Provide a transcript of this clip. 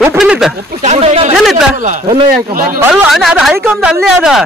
ಉಪ್ಪಿಲ್ಲಿತ್ತ ಎಲ್ಲಿತ್ತ? ಅಲ್ಲ ಅಣ್ಣ, ಅದು ಹೈಕಂದ ಅಲ್ಲೇ ಅದ.